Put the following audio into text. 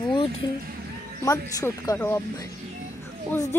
वो दिन मत शूट करो अब। उस दिन।